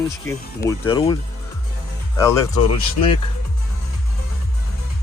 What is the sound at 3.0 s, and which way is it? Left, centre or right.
Speech, left.